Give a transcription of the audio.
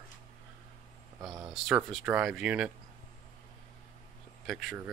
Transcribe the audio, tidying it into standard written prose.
Surface drive unit. Picture of